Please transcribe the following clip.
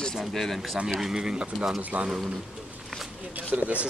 Stand there then, because I'm going to be moving up and down this line. So this is.